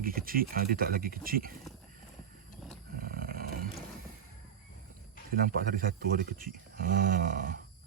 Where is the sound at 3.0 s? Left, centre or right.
Right.